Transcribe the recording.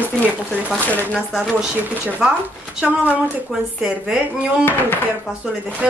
Este mie poftă de fasole din asta roșie cu ceva și am luat mai multe conserve. Eu nu fierb fasole de fel.